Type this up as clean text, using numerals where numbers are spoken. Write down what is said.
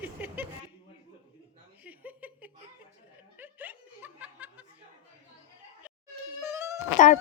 তার।